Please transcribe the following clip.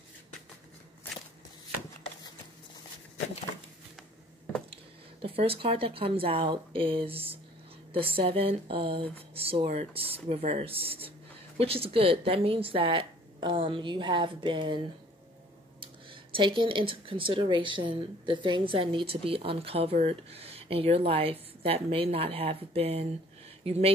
Okay. The first card that comes out is the Seven of Swords reversed, which is good. That means that you have been taking into consideration the things that need to be uncovered in your life that may not have been, you may